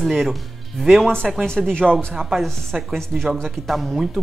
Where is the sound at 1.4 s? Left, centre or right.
Centre.